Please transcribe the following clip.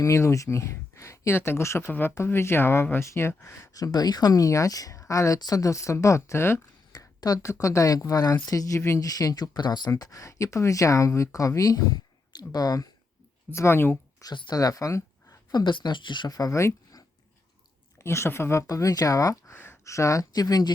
Ludźmi. I dlatego szefowa powiedziała właśnie, żeby ich omijać, ale co do soboty, to tylko daję gwarancję 90%. I powiedziałam wujkowi, bo dzwonił przez telefon w obecności szefowej i szefowa powiedziała, że